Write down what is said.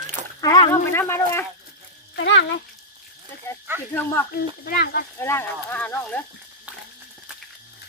ไปล้าง น้องไปน้ำมาลูกอ่ะ ไปล้างเลย ขึ้นเครื่องบ่ ไปล้างก่อน ไปล้างเอาน้องเด้อ